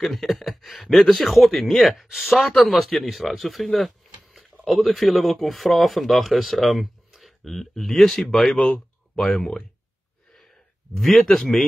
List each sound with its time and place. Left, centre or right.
0.0 s speech: centre
9.4 s speech: left
11.0 s speech: centre